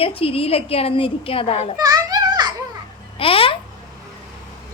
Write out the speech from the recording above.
ചിരിയിലൊക്കെയാണെന്ന് ഇരിക്കണത് ആള്. ഏ?